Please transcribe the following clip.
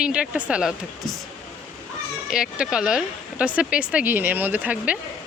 প্রিন্টের একটা সালোয়ার থাকতেছে। একটা কালার, এটা হচ্ছে পেস্তা গ্রিনের মধ্যে থাকবে।